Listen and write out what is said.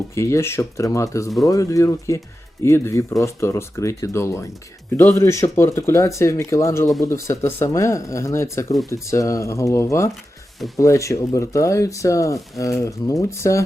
Є, щоб тримати зброю, дві руки і дві просто розкриті долоньки. Підозрюю, що по артикуляції в Мікеланджело буде все те саме: гнеться, крутиться голова, плечі обертаються, гнуться.